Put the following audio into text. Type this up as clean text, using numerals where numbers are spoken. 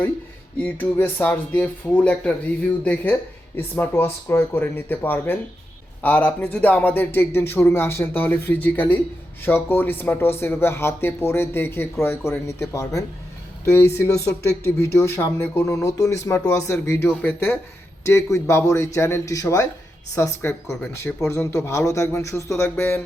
ইউটিউবে সার্চ দিয়ে ফুল একটা রিভিউ দেখে স্মার্ট ওয়াচ ক্রয় করে নিতে পারবেন। আর আপনি যদি আমাদের টেকডেন শোরুমে আসেন, তাহলে ফিজিক্যালি সকল স্মার্ট ওয়াচ এভাবে হাতে পরে দেখে ক্রয় করে নিতে পারবেন। তো এই ছিল ছোট্ট একটি ভিডিও। সামনে কোনো নতুন স্মার্ট ওয়াচের ভিডিও পেতে টেক উইথ বাবর এই চ্যানেলটি সবাই সাবস্ক্রাইব করবেন। সে পর্যন্ত ভালো থাকবেন, সুস্থ থাকবেন।